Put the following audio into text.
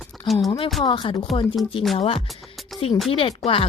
อ๋อไม่พอค่ะทุกคนจริง ๆ แล้วอะ สิ่งที่เด็ดกว่า